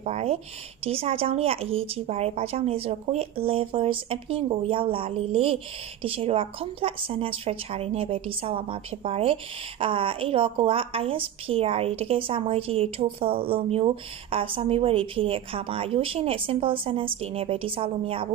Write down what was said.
ပါတယ်ဒီစာကြောင်းလေးကအရေးကြီးပါတယ်။ဘာကြောင့်လဲဆိုတော့ကိုယ့်ရဲ့ levels အမြင့်ကိုရောက်လာလေလေဒီချေတို့က complex sentence structure တွေနဲ့ပဲတည်ဆောက်ရမှာဖြစ်ပါတယ်။အဲ့တော့ကိုက IELTS ဖြေတာတွေတကယ်စာမေးပွဲကြီးတွေ TOEFL လိုမျိုးစာမေးပွဲတွေဖြေတဲ့အခါမှာရိုးရှင်းတဲ့ simple sentence တွေနဲ့ပဲတည်ဆောက်လို့မရဘူး။